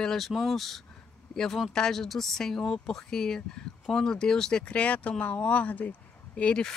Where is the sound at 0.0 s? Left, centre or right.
Centre.